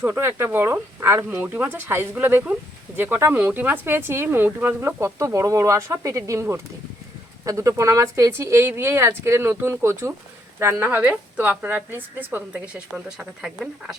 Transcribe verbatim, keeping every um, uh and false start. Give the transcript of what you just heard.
ছোট একটা বড়। আর মৌটি মাছের সাইজগুলো দেখুন, যে কটা মৌটি মাছ পেয়েছি, মৌটি মাছগুলো কত বড় বড়, আর সব পেটের ডিম ভর্তি। আর দুটো পোনা মাছ পেয়েছি। এই দিয়েই আজকের নতুন কচু রান্না হবে। তো আপনারা প্লিজ প্লিজ প্রথম থেকে শেষ পর্যন্ত সাথে থাকবেন। আশা।